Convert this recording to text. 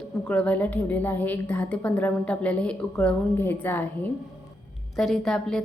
उकळवायला ठेवलेलं आहे. एक 10 ते 15 मिनटं आपल्याला हे उकळवून घ्यायचं आहे. तर इथं आपले.